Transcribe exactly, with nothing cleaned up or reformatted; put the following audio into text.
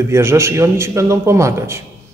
Wybierzesz i oni ci będą pomagać.